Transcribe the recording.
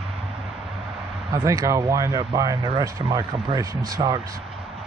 I think I'll wind up buying the rest of my compression socks.